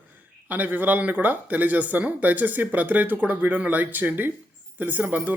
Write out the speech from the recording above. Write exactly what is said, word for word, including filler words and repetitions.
అనే వివరాలను కూడా తెలియజేస్తాను. దయచేసి ప్రతి రైతు కూడా వీడియోను లైక్ చేయండి, తెలిసిన బంధువులు.